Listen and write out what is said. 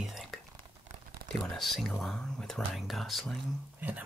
You think? Do you want to sing along with Ryan Gosling and